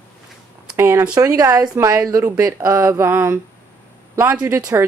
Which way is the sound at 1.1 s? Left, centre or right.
Right.